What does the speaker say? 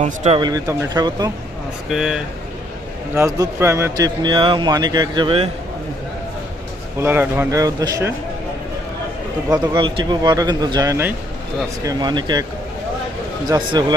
Launch travel with আপনাকে স্বাগত। আজকে রাজদূত প্রাইমের ট্রিপ নিয়ে মানিক এক যাবে হুলারহাট ভান্ডারের উদ্দেশ্যে। তো গতকাল টিপু পারও কিন্তু যায় নাই, তো আজকে মানিক এক যাচ্ছে।